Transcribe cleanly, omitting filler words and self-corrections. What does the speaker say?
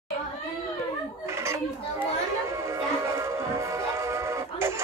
The one that is plastic.